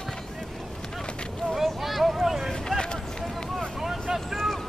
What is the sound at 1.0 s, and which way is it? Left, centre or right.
Vehicle, left.